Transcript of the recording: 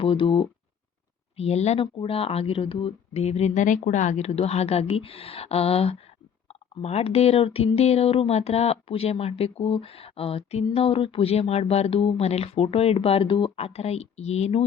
ಎಲ್ಲನೂ ಕೂಡ ಆಗಿರೋದು ದೇವರಿಂದನೇ ಕೂಡ ಆಗಿರೋದು. ಹಾಗಾಗಿ ಮಾಡದೇ ಇರೋರು, ತಿನ್ನದೇ ಇರೋರು ಮಾತ್ರ ಪೂಜೆ ಮಾಡಬೇಕು, ತಿನ್ನೋರು ಪೂಜೆ ಮಾಡಬಾರ್ದು, ಮನೇಲಿ ಫೋಟೋ ಇಡಬಾರ್ದು, ಆ ಥರ ಏನೂ.